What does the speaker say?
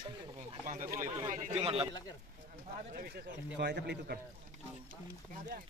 बांधा दिले तो म्हणला. सोयाच्या प्लेट कर.